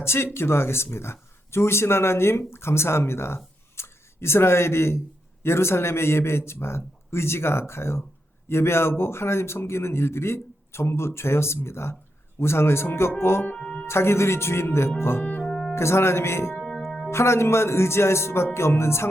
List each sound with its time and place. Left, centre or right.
0.0 s speech: left
13.6 s speech: centre
13.8 s speech: left
15.2 s music: left
15.4 s music: centre
15.7 s speech: left